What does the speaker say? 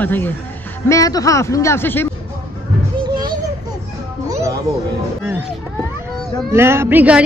था ये। मैं तो हाफ लूंगी आपसे। खराब हो गए। ले अपनी गाड़ी।